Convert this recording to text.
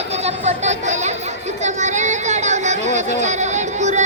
त्याच्या पोटात गेल्या, तिचं मरण चढवलं, तिचं बिचारं रडकुरं.